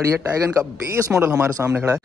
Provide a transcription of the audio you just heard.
है। टाइगन का base model हमारे सामने खड़ा है।